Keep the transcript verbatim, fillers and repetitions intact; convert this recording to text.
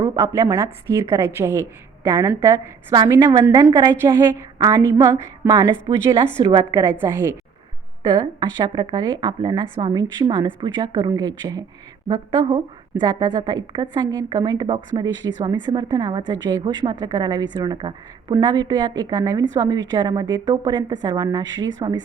स्वरूप आपल्या मनात स्थिर करायचे आहे. त्यानंतर स्वामींना वंदन करायचे आहे आणि मग मानसपूजेला सुरुवात करायचं आहे. तर अशा प्रकारे आपल्याला स्वामींची मानसपूजा करून घ्यायची आहे. भक्त हो, जाता जाता इतकंच सांगेन, कमेंट बॉक्समध्ये श्री स्वामी समर्थ नावाचा जयघोष मात्र करायला विसरू नका. पुन्हा भेटूयात एका नवीन स्वामी विचारामध्ये. तोपर्यंत सर्वांना श्री स्वामी.